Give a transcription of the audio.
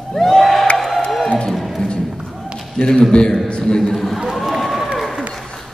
Thank you, thank you. Get him a beer. Somebody get him.